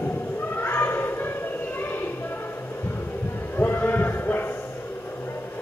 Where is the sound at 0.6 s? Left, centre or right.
Left.